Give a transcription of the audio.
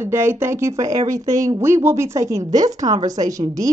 Today. Thank you for everything. We will be taking this conversation deep.